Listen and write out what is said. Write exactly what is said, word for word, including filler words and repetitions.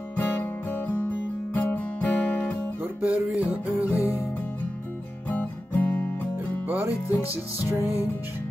Go to bed real early. Everybody thinks it's strange.